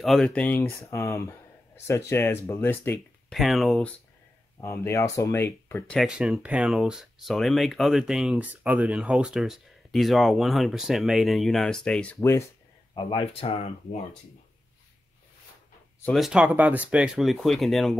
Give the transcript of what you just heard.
Other things such as ballistic panels. They also make protection panels. So they make other things other than holsters. These are all 100% made in the United States with a lifetime warranty. So let's talk about the specs really quick, and then I'm